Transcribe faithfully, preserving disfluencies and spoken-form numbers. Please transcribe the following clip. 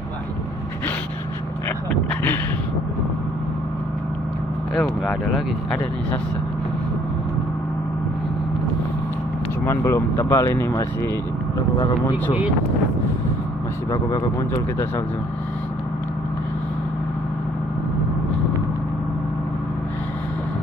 Eh, nggak ada lagi. Ada nih Sasa. Cuman belum tebal ini, masih baru-baru muncul. Masih baru-baru muncul kita salju.